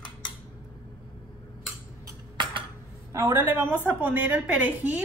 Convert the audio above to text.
Ahora le vamos a poner el perejil.